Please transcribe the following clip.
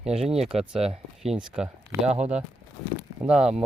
Княженіка — це фінська ягода. Вона